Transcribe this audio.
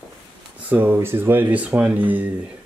So this is why this one is.